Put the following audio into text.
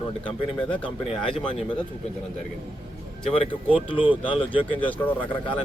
Company మీద, company యాజమాన్యం మీద చూపించడం జరిగింది. చివరికి కోర్టులు దానిలో జోక్యం చేసుకోవడం, రకరకాల.